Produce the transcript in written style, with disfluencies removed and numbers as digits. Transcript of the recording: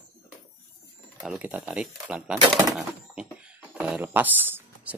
Lalu kita tarik pelan-pelan. Nah, ini terlepas.